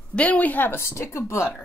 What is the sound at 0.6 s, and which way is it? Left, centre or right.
Speech, left.